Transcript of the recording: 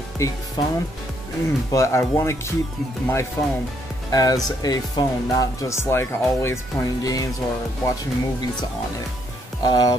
8 phone, but I want to keep my phone as a phone, not just like always playing games or watching movies on it.